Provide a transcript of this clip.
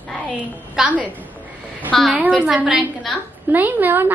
हाय, कहाँ गए थे? हाँ, फिर से प्रैंक ना? नहीं, मैं और।